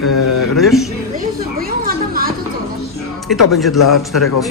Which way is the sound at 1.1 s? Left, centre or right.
Right.